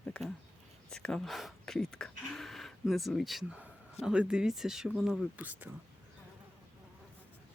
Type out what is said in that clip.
Така цікава квітка, незвична. Але дивіться, що вона випустила.